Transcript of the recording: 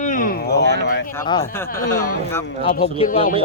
รอหน่อย อ้าว ครับ เอาผมคิดว่า